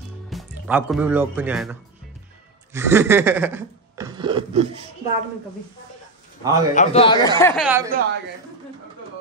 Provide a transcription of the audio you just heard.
आप कभी व्लॉग पे नहीं आए ना? बाद में कभी। आ गए। अब तो आ गए, अब तो आ गए।